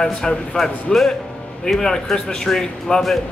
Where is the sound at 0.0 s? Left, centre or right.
Left.